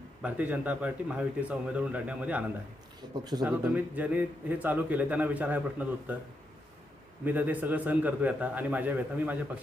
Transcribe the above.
Bharatiya Janata party महायुतीचा उमेदवार म्हणून लढण्यामध्ये आनंद आहे. पक्ष आता तुम्ही ज्यांनी हे चालू केलं त्यांना विचार हा प्रश्नाचं उत्तर. मी तर ते सगळं सहन करतोय आता आणि माझ्या व्यथा मी माझ्या पक्षात.